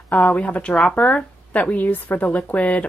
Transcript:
We have a dropper that we use for the liquid